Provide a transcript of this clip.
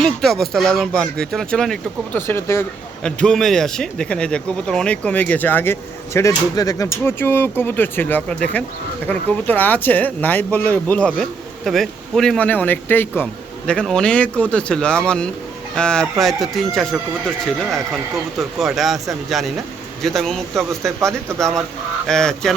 মুক্ত অবস্থা লালন পালন করি। চলো চলুন একটু কবুতর ছেড়ে থেকে ঢু মেরে আসি। দেখেন এই যে কবুতর অনেক কমে গেছে। আগে ছেড়ে ঢুকলে দেখতাম প্রচুর কবুতর ছিল, আপনারা দেখেন এখন কবুতর আছে নাই বললে ভুল হবে, তবে পরিমাণে অনেকটাই কম। দেখেন অনেক কবুতর ছিল আমার, প্রায় তো 300-400 কবুতর ছিল। এখন কবুতর কয়টা আছে আমি জানি না, যেহেতু আমি উন্মুক্ত অবস্থায় পালি। তবে আমার চ্যানেল।